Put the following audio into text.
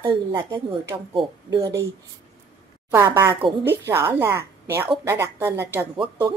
Tư là cái người trong cuộc đưa đi. Và bà cũng biết rõ là mẹ Út đã đặt tên là Trần Quốc Tuấn.